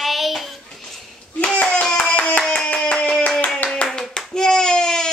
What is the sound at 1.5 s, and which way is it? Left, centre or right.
Speech, left.